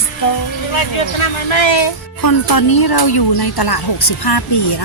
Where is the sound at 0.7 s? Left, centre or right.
Left.